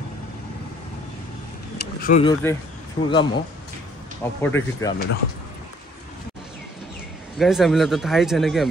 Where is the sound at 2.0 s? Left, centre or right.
Left.